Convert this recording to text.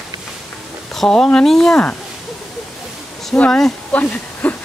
ท้องนะเนี่ย ใช่ไหม อ้วน